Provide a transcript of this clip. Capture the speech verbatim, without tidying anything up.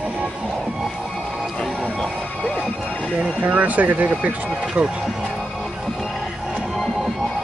Danny, turn around so I can take a picture with the coach.